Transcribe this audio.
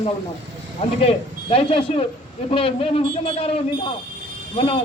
ఉన్నాం. అందుకే దయచేసి ఇప్పుడు మేము ఉద్యమకారులు నిన్న మన.